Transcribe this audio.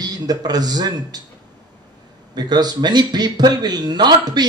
In the present, because many people will not be.